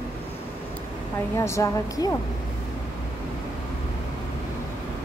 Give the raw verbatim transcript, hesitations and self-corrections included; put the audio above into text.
Aí a jarra aqui, ó.